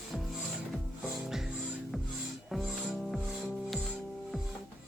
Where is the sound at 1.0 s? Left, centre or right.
Centre.